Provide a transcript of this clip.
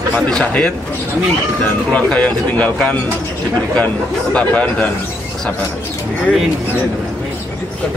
Mati syahid dan keluarga yang ditinggalkan diberikan ketabahan dan kesabaran. Amin.